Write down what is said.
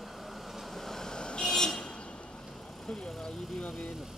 Bayiriba beene.